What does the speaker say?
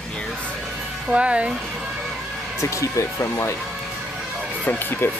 Years. Why? To keep it from